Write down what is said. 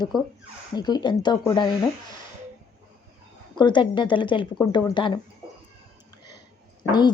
నీకు ఎంతో కూడా నేను కృతజ్ఞతలు తెలుపుకుంటూ ఉంటాను. నీ.